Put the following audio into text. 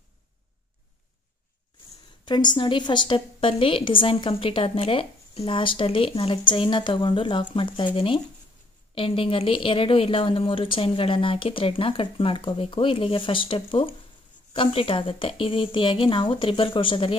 Friends ನೋಡಿ, first ಸ್ಟೆಪ್ಪಲ್ಲಿ design complete ಆದಮೇಲೆ ಲಾಸ್ಟಲ್ಲಿ 4 ಚೈನ್ನ ತೊಗೊಂಡು ಲಾಕ್ ಮಾಡ್ತಾ ಇದ್ದೀನಿ. ಎಂಡಿಂಗಲ್ಲಿ 2 ಇಲ್ಲ ಒಂದು 3 ಚೈನ್ಗಳನ್ನು ಹಾಕಿ ಥ್ರೆಡ್ನ ಕಟ್ ಮಾಡ್ಕೋಬೇಕು. ಇಲ್ಲಿಗೆ first step complete ಆಗುತ್ತೆ. ಈ ರೀತಿಯಾಗಿ ನಾವು ತ್ರಿಬಲ್ ಕ್ರೋಶದಲ್ಲಿ.